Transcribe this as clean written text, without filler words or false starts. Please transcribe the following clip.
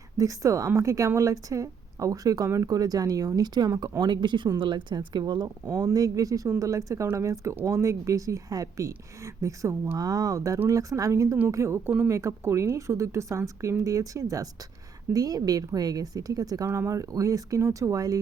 দেখছো আমাকে কেমন লাগছে? অবশ্যই কমেন্ট করে জানিও। নিশ্চয়ই আমাকে অনেক বেশি সুন্দর লাগছে আজকে, বলো? অনেক বেশি সুন্দর লাগছে, কারণ আমি আজকে অনেক বেশি হ্যাপি। দেখছো, ওয়াও, দারুণ লাগছে না? আমি কিন্তু মুখে কোনো মেকআপ করিনি, শুধু একটু সানস্ক্রিন দিয়েছি জাস্ট, দিয়ে বের হয়ে গেছি, ঠিক আছে? কারণ আমার ওই স্কিন হচ্ছে অয়েলি।